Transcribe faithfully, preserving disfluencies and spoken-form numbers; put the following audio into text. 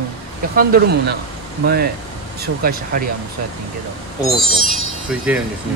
でハンドルもな、前紹介したハリアーもそうやってんけど、オートついてるんですね。